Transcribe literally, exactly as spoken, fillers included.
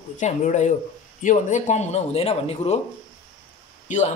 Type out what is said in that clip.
चाहिँ हाम्रो एउटा यो योभन्दा चाहिँ कम हुन हुँदैन भन्ने कुरो हो। यो।